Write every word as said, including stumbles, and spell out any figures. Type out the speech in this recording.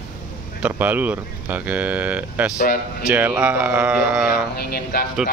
Terbaru lur, pakai S C L A. Menginginkan.